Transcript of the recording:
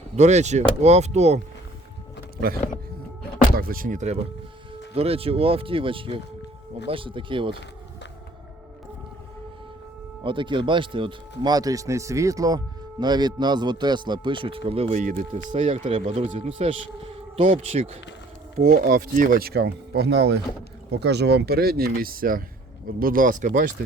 До речі, у авто. Ех, так, зачині треба. До речі, у автівочки, о, бачите, такі от. Отакі, от, бачите, от матричне світло. Навіть назву Тесла пишуть, коли ви їдете. Все як треба, друзі. Ну це ж топчик по автівочкам. Погнали, покажу вам передні місця. От, будь ласка, бачите,